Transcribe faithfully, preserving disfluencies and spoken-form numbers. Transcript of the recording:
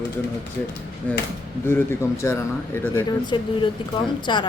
ওজন হচ্ছে দুই রতি কম চার আনা। এটা দেখেন, এটা হচ্ছে দুই রতি কম চার।